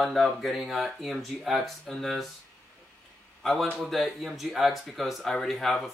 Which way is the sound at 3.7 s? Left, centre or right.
Centre.